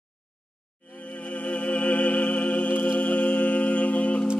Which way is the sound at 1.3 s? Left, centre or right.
Left.